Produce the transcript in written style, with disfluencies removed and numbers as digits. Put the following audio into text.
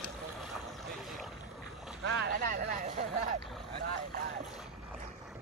Nah, lai, lai, lai, lai. Lai, lai.